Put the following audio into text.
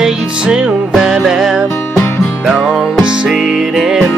You'd soon find out. All said and